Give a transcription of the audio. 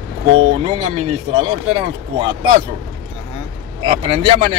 Con un administrador que eran los cuatazos. Ajá. Aprendí a manejar.